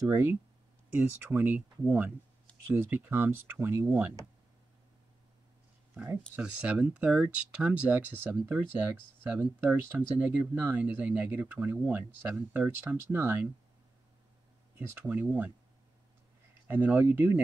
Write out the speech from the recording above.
3 is 21. So this becomes 21. All right, so 7/3 times x is 7/3 x. 7/3 times a negative 9 is a negative 21. 7/3 times 9 is 21. And then all you do